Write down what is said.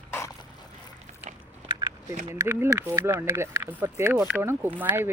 പിന്നെ എന്തെങ്കിലും പ്രോബ്ലം ഉണ്ടെങ്കിൽ അത് പ്രത്യേകം ഓർത്തോണം. കുമ്മായ.